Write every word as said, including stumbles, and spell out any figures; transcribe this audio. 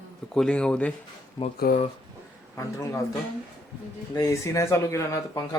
तर कूलिंग होऊ दे, मग अंथरून घालतो. ए सी नाही चालू केला ना तर पंखा.